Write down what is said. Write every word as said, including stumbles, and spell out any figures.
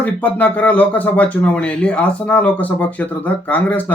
ಇಪ್ಪತ್ನಾಲ್ಕರ ಲೋಕಸಭಾ ಚುನಾವಣೆಯಲ್ಲಿ ಹಾಸನ ಲೋಕಸಭಾ ಕ್ಷೇತ್ರದ ಕಾಂಗ್ರೆಸ್ನ.